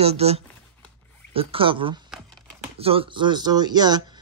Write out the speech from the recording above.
Of the cover. So yeah.